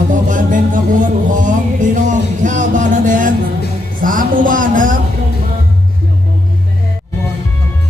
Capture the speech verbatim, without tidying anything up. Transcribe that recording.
ต่อไปเป็นขบวนของพี่น้องชาวบ้านนาแดง สามหมู่บ้านนะครับ